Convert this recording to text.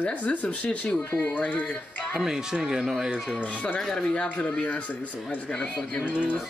This some shit she would pull right here. I mean, she ain't got no ass hair. She's like, I gotta be the opposite of Beyoncé, so I just gotta fuck everything up.